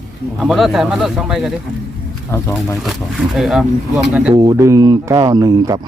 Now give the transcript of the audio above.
เอามารถใส่มารถสองใบกันดิ เอาสองใบก็สอง เออเอารวมกัน ปู่ดึง91กับ